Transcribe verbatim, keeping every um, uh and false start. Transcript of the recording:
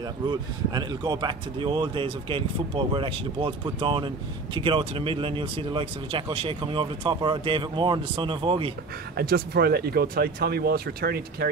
That rule, and it'll go back to the old days of Gaelic football where actually the ball's put down and kick it out to the middle, and you'll see the likes of Jack O'Shea coming over the top, or David Moran, the son of Ogie. And just before I let you go, Ty, Tommy Walsh returning to Kerry.